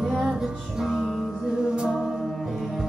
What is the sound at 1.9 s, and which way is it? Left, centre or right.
Music, centre.